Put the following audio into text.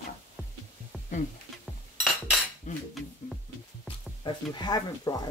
If you haven't tried